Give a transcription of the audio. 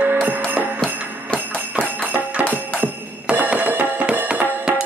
(no speech)